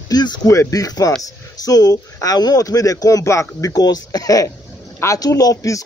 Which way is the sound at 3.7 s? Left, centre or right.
Left.